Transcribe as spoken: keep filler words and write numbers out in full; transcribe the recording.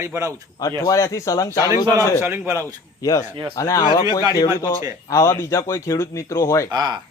ભરાવું છું. અઠવાડિયાથી સલંગ ચાલુ જ સલિંગ ભરાવું છે. સલિંગ ભરાવું છું. યસ. Yes. અને આવા કોઈ હજુ એક ગાડી ખેડૂતો મારી છે. આવા બીજા કોઈ ખેડૂત મિત્રો હોય હા.